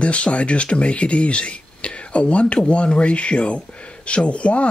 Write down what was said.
This side just to make it easy. A 1-to-1 ratio. So